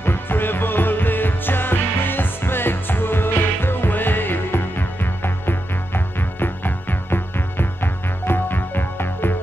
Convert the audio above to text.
When privilege and respect were the way.